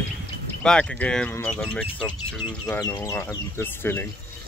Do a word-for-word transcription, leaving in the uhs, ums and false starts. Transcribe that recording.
Back again, another mix of tubes. I know I'm just feeling.